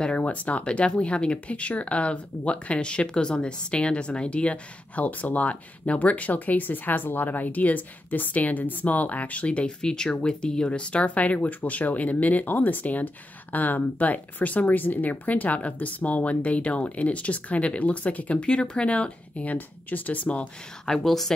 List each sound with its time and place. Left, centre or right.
0.2 s speech: left
19.4 s speech: left
20.8 s a woman's voice: centre